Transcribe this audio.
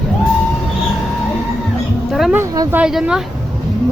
Tara ma, ano tayo dyan ma?